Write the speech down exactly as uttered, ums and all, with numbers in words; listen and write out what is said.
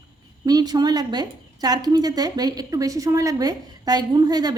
Minute সময় লাগবে। চার কিমি যেতে একটু বেশি সময় লাগবে, তাই গুণ হয়ে যাবে।